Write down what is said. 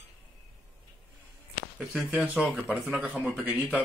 Este incienso, que parece una caja muy pequeñita,